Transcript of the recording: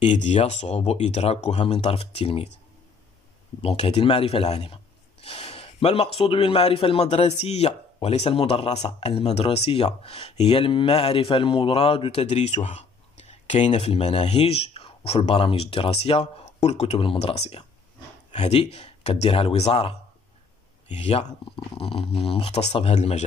إذ يصعب إدراكها من طرف التلميذ. Donc هذه المعرفة العالمة. ما المقصود بالمعرفة المدرسية وليس المدرسة؟ المدرسية هي المعرفة المراد تدريسها، كاينة في المناهج وفي البرامج الدراسية والكتب المدرسية. هذه كديرها الوزارة، هي مختصة بهذا المجال.